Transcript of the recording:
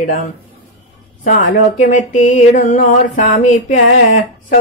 സാലോക്യമെത്തിയിടുന്നോർ സാമീപ്യ.